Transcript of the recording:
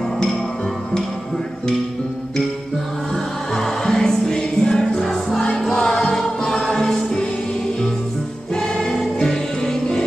My schemes are just like my schemes.